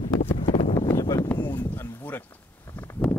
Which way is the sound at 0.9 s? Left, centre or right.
Left.